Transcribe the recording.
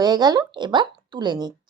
হয়ে গেল, এবার তুলে নিচ্ছি।